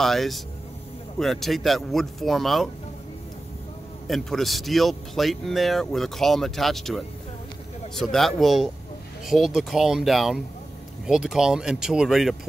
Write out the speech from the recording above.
We're going to take that wood form out and put a steel plate in there with a column attached to it. So that will hold the column down, hold the column until we're ready to pour.